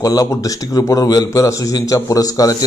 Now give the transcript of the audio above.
Kolhapur district reporter welfare असोसिएशनच्या पुरस्काराचे.